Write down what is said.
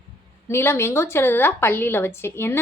நிலம் எங்கே வச்சு எழுதுதா? பள்ளியில் வச்சு. என்ன?